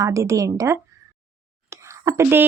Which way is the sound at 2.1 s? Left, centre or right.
Right.